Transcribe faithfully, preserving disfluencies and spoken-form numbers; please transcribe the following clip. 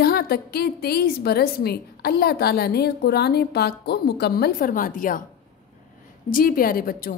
यहाँ तक कि तेईस बरस में अल्लाह ताला ने कुरान पाक को मुकम्मल फरमा दिया। जी प्यारे बच्चों।